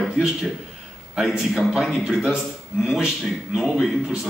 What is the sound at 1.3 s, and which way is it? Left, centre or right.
Speech, centre.